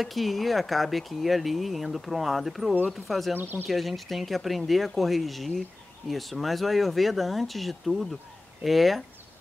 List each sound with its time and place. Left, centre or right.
0.0 s speech: centre
3.3 s speech: right
3.6 s speech: centre